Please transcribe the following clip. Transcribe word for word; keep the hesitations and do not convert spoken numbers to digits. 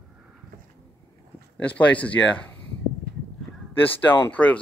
This place is, yeah, this stone proves